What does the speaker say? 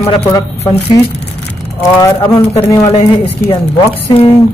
हमारा प्रोडक्ट फनफीस्ट और अब हम करने वाले हैं इसकी अनबॉक्सिंग।